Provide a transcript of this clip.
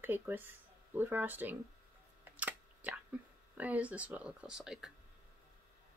Cake with blue frosting. Yeah. Why is this what it looks like?